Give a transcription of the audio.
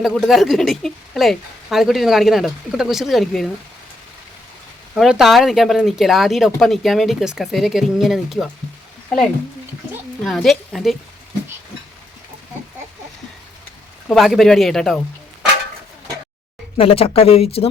എന്റെ കൂട്ടുകാർക്ക് വേണ്ടി അല്ലേ? ആദ്യക്കുട്ടി ഇരുന്ന് കാണിക്കുന്നുണ്ടോ? ഈ കുട്ടൻ കുശിറ് കാണിക്കുമായിരുന്നു. അവിടെ താഴെ നിൽക്കാൻ പറഞ്ഞ് നിൽക്കില്ല, ആദിയുടെ ഒപ്പം നിൽക്കാൻ വേണ്ടി കസേര കയറി ഇങ്ങനെ നിൽക്കുക അല്ലേ? ആ അതെ അതെ. അപ്പോൾ ബാക്കി പരിപാടി ആയിട്ടോ. നല്ല ചക്ക വേവിച്ചതും.